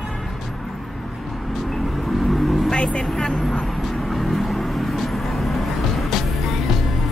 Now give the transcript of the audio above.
ไปเซ็นทรัลค่ะ